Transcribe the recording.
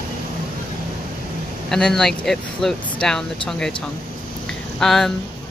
And then like it floats down the Cheonggyecheon.